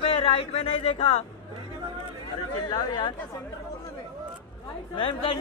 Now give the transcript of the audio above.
Right में नहीं देखा। अरे चिल्लाओ यार। मैम।